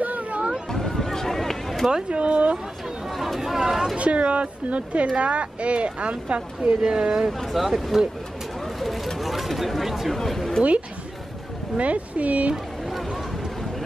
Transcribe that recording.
Bonjour. Churros Nutella et un paquet de... Ça? Oui. 8, s'il vous plaît. Oui. Merci.